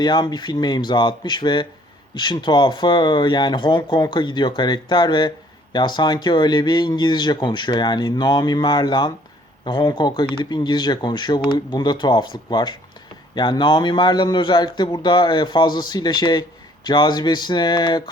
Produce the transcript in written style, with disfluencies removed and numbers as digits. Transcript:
Bir filme imza atmış ve işin tuhafı yani Hong Kong'a gidiyor karakter ve ya sanki öyle bir İngilizce konuşuyor. Yani Noémie Merlant Hong Kong'a gidip İngilizce konuşuyor. Bunda tuhaflık var. Yani Naomi Merlan'ın özellikle burada fazlasıyla cazibesine.